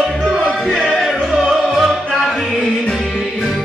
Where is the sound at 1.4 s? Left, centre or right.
Centre.